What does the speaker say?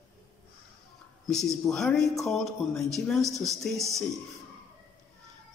Mrs. Buhari called on Nigerians to stay safe.